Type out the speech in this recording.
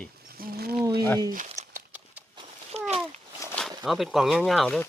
อุ้ย เอาเป็นกล่องยาวๆเด้อ